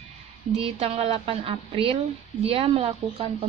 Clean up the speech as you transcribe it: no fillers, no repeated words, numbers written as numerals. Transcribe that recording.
Di tanggal 8 April, dia melakukan